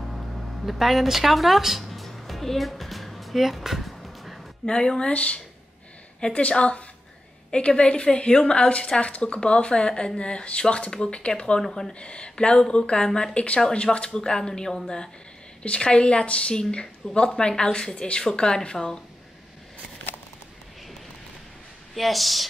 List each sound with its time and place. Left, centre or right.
0.7 s speech: centre
4.6 s speech: left
5.1 s speech: left
11.6 s speech: centre
11.9 s speech: left
15.6 s speech: left
21.9 s speech: centre